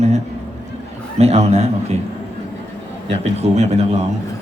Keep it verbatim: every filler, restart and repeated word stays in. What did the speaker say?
นะฮะ ไม่เอานะ โอเค อยากเป็นครูไม่อยากเป็นนักร้อง